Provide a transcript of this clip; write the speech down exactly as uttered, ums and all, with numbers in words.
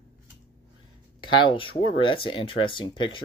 Kyle Schwarber, that's an interesting picture.